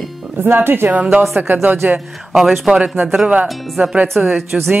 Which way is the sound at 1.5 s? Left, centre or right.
Right.